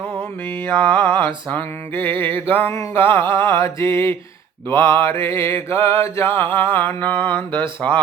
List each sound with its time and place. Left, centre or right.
0.6 s mantra: left